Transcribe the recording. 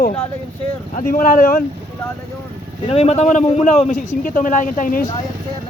Kilala yun, sir. Ah, di mo kilala yun? Hindi kilala yun. Tingnan mo yung mata mo, namumula oh. May singkit oh, may lahi kang Chinese. Kilala yan, sir.